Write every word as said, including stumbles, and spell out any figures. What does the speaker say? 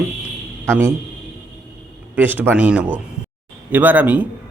আমি পেস্ট বানিয়ে নেব। এবার আমি।